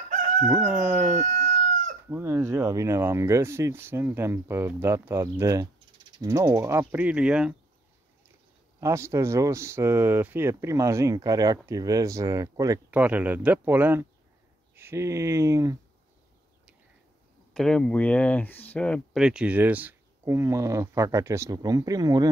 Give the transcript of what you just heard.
Bună ziua, bine v-am găsit! Suntem pe data de 9 aprilie. Astăzi o să fie prima zi în care activez colectoarele de polen și trebuie să precizez cum fac acest lucru. În primul rând,